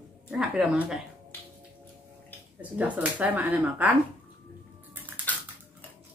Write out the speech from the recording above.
Ya, hampir banget kayak. Ya, sudah selesai makan makan.